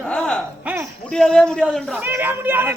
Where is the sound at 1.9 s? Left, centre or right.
Right.